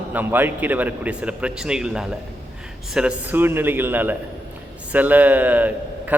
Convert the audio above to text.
நம் வாழ்க்கையில் வரக்கூடிய சில பிரச்சனைகள்னால, சில சூழ்நிலைகள்னால, சில.